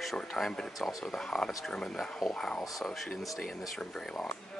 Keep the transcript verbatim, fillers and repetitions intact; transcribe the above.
Short time, but it's also the hottest room in the whole house, so she didn't stay in this room very long.